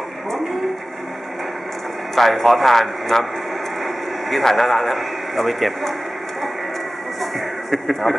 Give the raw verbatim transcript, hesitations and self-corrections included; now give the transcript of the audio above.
ไก่ขอทานนะครับ ที่ถ่ายหน้าร้านแล้ว เอาไปเก็บ เอาไป